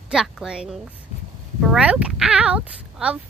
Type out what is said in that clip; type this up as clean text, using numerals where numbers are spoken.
Ducklings broke out of